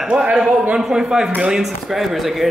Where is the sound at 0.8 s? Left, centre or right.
Centre.